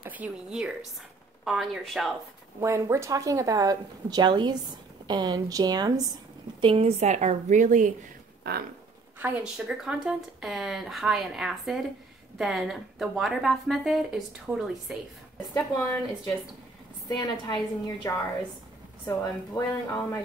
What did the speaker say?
a few years on your shelf. When we're talking about jellies and jams, things that are really high in sugar content and high in acid, then the water bath method is totally safe. Step one is just sanitizing your jars. So I'm boiling all my